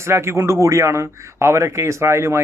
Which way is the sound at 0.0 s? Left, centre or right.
Right.